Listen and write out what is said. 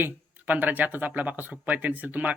15च्या आतच आपला बकासूर पळते दिसेल तुम्हाला.